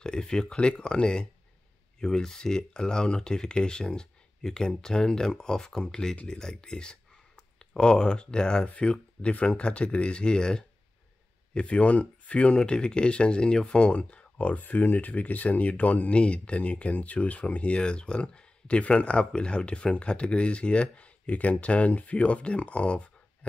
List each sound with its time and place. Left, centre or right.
0.0 s speech: centre
9.2 s speech: left